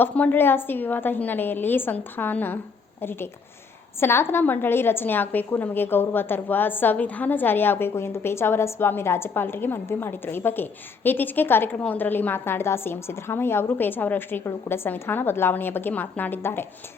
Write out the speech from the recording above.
ವಕ್ಫ್ ಮಂಡಳಿ ಆಸ್ತಿ ವಿವಾದ ಹಿನ್ನೆಲೆಯಲ್ಲಿ ಸಂತಾನ ರಿಟೇಕ್ ಸನಾತನ ಮಂಡಳಿ ರಚನೆ ಆಗಬೇಕು, ನಮಗೆ ಗೌರವ ತರುವ ಸಂವಿಧಾನ ಜಾರಿಯಾಗಬೇಕು ಎಂದು ಪೇಜಾವರ ಸ್ವಾಮಿ ರಾಜ್ಯಪಾಲರಿಗೆ ಮನವಿ ಮಾಡಿದರು. ಈ ಬಗ್ಗೆ ಇತ್ತೀಚೆಗೆ ಕಾರ್ಯಕ್ರಮವೊಂದರಲ್ಲಿ ಮಾತನಾಡಿದ ಸಿಎಂ ಸಿದ್ದರಾಮಯ್ಯ ಅವರು, ಪೇಜಾವರ ಶ್ರೀಗಳು ಕೂಡ ಸಂವಿಧಾನ ಬದಲಾವಣೆಯ ಬಗ್ಗೆ ಮಾತನಾಡಿದ್ದಾರೆ.